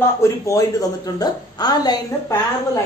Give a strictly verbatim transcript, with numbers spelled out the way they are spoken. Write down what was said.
ഒരു പോയിന്റ് തന്നിട്ടുണ്ട്. ആ ലൈനിന് പാരലൽ.